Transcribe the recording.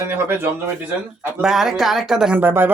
হবে জমজমের ডিজাইন। ভাই, আরেকটা দেখেন ভাই ভাই।